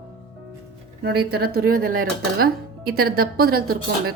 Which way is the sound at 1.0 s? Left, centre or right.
Right.